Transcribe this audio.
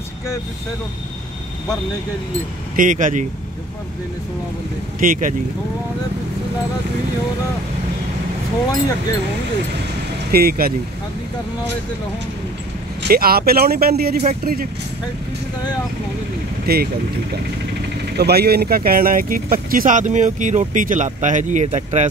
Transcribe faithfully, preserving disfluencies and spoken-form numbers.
इसके पीछे रो- भरने के लिए। ठीक है जी। जो ਭਰਦੇ ਨੇ सोलह बंदे। ठीक है जी। सोलह ਦੇ ਪਿੱਛੇ ਲਾ ਲਾ ਤੁਸੀਂ, ਹੋਰ सोलह ਹੀ ਅੱਗੇ ਹੋਣਗੇ। ठीक है जी। ਖਾਲੀ ਕਰਨ ਵਾਲੇ ਤੇ ਲਾਹੁਣ। ਇਹ ਆਪੇ ਲਾਉਣੀ ਪੈਂਦੀ ਹੈ ਜੀ ਫੈਕਟਰੀ 'ਚ? ਫੈਕਟਰੀ 'ਚ ਤਾਂ ਇਹ ਆਪ ਲਾਉਂਦੇ ਨੇ। ठीक है जी, ठीक है। तो भाइयों, इनका कहना है कि पच्चीस आदमियों की रोटी चलाता है जी ये ट्रैक्टर।